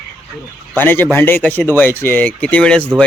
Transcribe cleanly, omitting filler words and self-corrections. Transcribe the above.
पाण्याचे भांडे कसे धुवायचे, किती वेळेस धुवायचे.